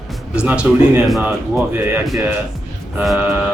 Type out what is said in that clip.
Wyznaczył linie na głowie, jakie